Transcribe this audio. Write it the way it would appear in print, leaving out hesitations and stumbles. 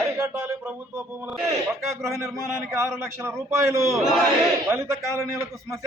అరికట్టాలి ప్రభుత్వ భూముల పక్కా గృహ నిర్మాణానికి 6 లక్షల రూపాయలు, దళిత కాలనీలకు శ్మశాన.